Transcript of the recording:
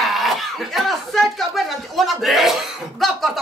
एना सटि के बैठ ओना गप करता।